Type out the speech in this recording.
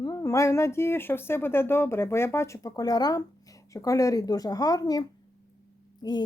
Ну, маю надію, що все буде добре, бо я бачу по кольорам, що кольори дуже гарні. І